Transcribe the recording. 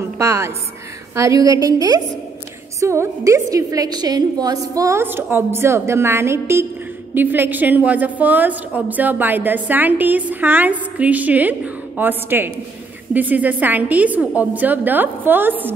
Compass. Are you getting this? So this deflection was first observed. The magnetic deflection was first observed by the scientist Hans Christian Oersted. This is a scientist who observed the first